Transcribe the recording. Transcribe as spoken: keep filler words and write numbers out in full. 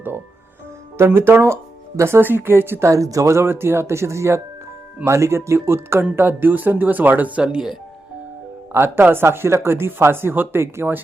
तर मित्रांनो, जसं केसची तारीख जवळजवळ येते तशी तशी या मालिकेतली उत्कंठा दिवसेंदिवस वाढत चालली आहे. आता साक्षीला कधी फाशी होते किंवा.